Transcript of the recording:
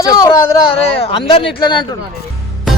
చెప్పురాదురా. అరే అందరిని ఇట్లనే అంటున్నా.